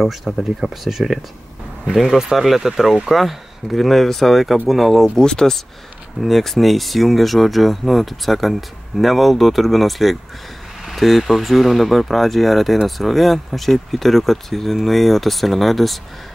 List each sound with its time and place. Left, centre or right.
0.0 s speech: centre
5.2 s speech: centre
6.2 s speech: centre